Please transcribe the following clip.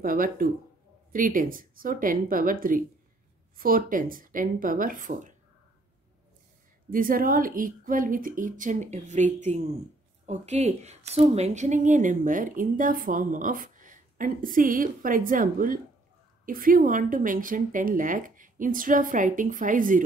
Power 2, 3 tens, so 10 power 3, 4 tens, 10 power 4. These are all equal with each and everything. Okay, so mentioning a number in the form of, and see, for example, if you want to mention 10 lakh, instead of writing 50,